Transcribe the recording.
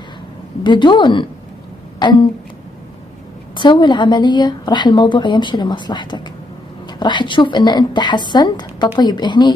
بدون أن تسوي العملية راح الموضوع يمشي لمصلحتك، راح تشوف أن أنت حسنت تطيب. هني.